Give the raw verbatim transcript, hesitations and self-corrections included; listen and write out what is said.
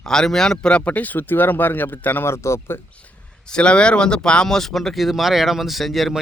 அருமையான ப்ராப்பர்ட்டி. சுற்றி வரம் பாருங்கள் எப்படி தென்னை மரத்தோப்பு. சில பேர் வந்து ஃபார்ம் ஹவுஸ் பண்ணுறதுக்கு இது மாதிரி இடம் வந்து செஞ்சேரி.